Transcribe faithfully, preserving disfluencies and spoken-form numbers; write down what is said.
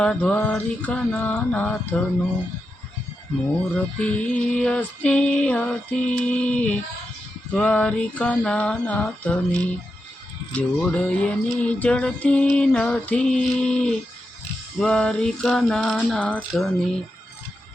દ્વારિકાના નાથનું. મૂર્તિ અસ્થિ હતી દ્વારિકાના નાથની, જોડ એની જડતી નથી દ્વારિકાના નાથની.